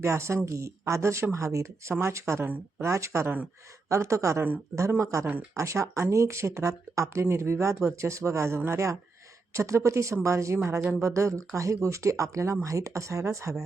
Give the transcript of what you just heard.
व्यासंगी, आदर्श महावीर, समाजकारण, राजकारण, अर्थकारण, धर्मकारण अशा अनेक क्षेत्रात आपले निर्विवाद वर्चस्व गाजवणाऱ्या छत्रपती संभाजी महाराजांबद्दल काही गोष्टी आपल्याला माहीत असायलाच हव्यात.